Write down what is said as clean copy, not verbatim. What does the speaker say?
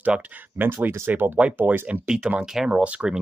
Abduct mentally disabled white boys and beat them on camera while screaming.